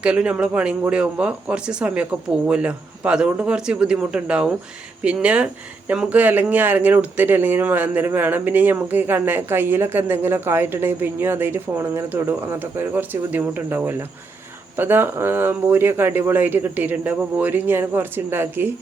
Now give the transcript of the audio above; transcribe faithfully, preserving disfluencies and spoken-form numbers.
നമ്മൾ പണിയും കൂടി ആകുമ്പോൾ കുറച്ച് സമയമൊക്കെ പോവുമല്ലോ. അപ്പോൾ അതുകൊണ്ട് കുറച്ച് ബുദ്ധിമുട്ടുണ്ടാവും. പിന്നെ നമുക്ക് അല്ലെങ്കിൽ ആരെങ്കിലും എടുത്തിട്ട് അല്ലെങ്കിൽ എന്തെങ്കിലും വേണം. പിന്നെ നമുക്ക് കണ്ണ കയ്യിലൊക്കെ എന്തെങ്കിലുമൊക്കെ ആയിട്ടുണ്ടെങ്കിൽ പിന്നെയും അതായിട്ട് ഫോണിങ്ങനെ തൊടും, അങ്ങനത്തെ ഒക്കെ ഒരു കുറച്ച് ബുദ്ധിമുട്ടുണ്ടാവുമല്ലോ. അപ്പോൾ അതാ ഭൂരിയൊക്കെ അടിപൊളിയായിട്ട് കിട്ടിയിട്ടുണ്ട്. അപ്പോൾ ഭൂരി ഞാൻ കുറച്ചുണ്ടാക്കി.